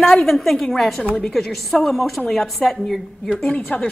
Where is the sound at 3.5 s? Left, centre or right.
Left.